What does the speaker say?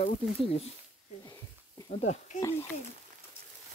Utensilios. ¿Dónde?